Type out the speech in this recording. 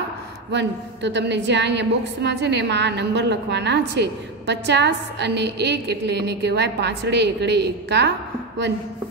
51. તો તમને જ્યાં અહીંયા બોક્સમાં છે ને એમાં આ નંબર લખવાના છે. 50 અને 1 એટલે એને કહેવાય પાંચડે એકડે 51.